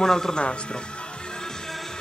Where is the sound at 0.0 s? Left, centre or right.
Centre.